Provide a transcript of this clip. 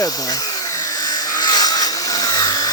Видно.